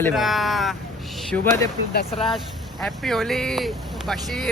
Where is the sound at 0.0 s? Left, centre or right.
Centre.